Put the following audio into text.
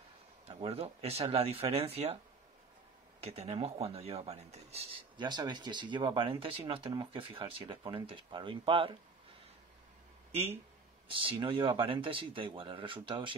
¿De acuerdo? Esa es la diferencia que tenemos cuando lleva paréntesis. Ya sabéis que si lleva paréntesis nos tenemos que fijar si el exponente es par o impar, y si no lleva paréntesis da igual, el resultado